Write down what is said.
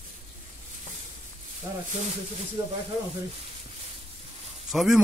Cara, aqui eu não sei se eu consigo ir pra cá não, peraí. Sobe.